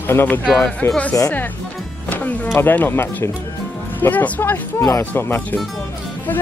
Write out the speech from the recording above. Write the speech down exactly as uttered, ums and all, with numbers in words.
Another dry fit Uh, I've got a set. set. Under Oh, they're not matching. That's, yeah, that's what I thought. No, it's not matching.